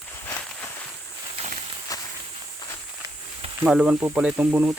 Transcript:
Maluwan po pala itong bunutin.